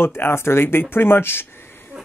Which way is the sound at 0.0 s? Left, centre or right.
Left.